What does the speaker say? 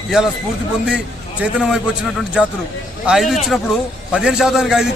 ఇవాళ స్ఫూర్తి పొంది చైతన్యం వైపు వచ్చినటువంటి జాతులు. ఆ 5 ఇచ్చినప్పుడు 15%కి 5.